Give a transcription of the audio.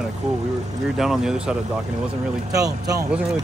Kind of cool. We were down on the other side of the dock, and it wasn't really Tell him. It wasn't really.